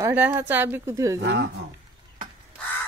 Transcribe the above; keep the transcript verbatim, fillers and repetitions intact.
ଏଇଟା ଚା ବିକୁଥିବେ କି? ହଁ ହଁ।